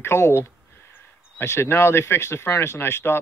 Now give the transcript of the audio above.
Cold. I said, no, they fixed the furnace and I stopped.